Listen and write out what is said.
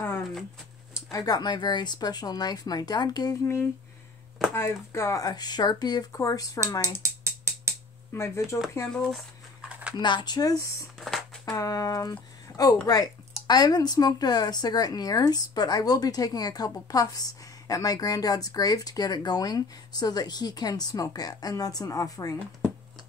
I've got my very special knife my dad gave me. I've got a Sharpie, of course, for my vigil candles. Matches. Oh, right. I haven't smoked a cigarette in years, but I will be taking a couple puffs at my granddad's grave to get it going so that he can smoke it, and that's an offering.